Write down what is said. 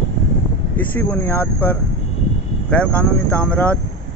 इसी बुनियाद पर गैर कानूनी तामीरात।